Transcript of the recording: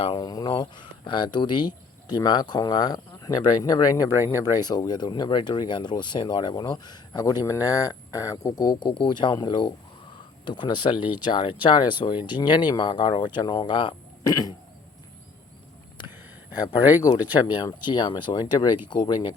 အောင်နော်။အဲသူဒီဒီမှာခွန်က2 break 2 break 2 break 2 break ဆိုပြီးတော့သူ2 break တြိဂံသူတို့ဆင်းသွားတယ်ပေါ့နော်အခုဒီမနက်အဲကိုကိုကိုကိုချောင်းမလို့သူ84ကြားတယ်ကြားတယ်ဆိုရင်ဒီညနေမှာကတော့ကျွန်တော်ကအဲ break ကိုတစ်ချက်ပြန်ကြည့်ရမယ်ဆိုရင်1 break ဒီ9 break နဲ့။